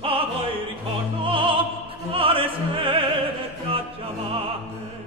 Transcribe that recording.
A voi ricordo, care sede che chiamate.